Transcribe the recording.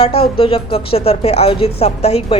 मराठा उद्योजक कक्षतर्फे आयोजित साप्ताहिक.